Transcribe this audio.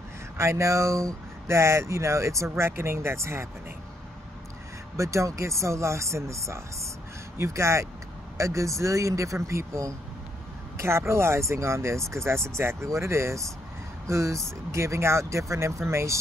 I know that, you know, it's a reckoning that's happening. But don't get so lost in the sauce. You've got a gazillion different people capitalizing on this, because that's exactly what it is, who's giving out different information.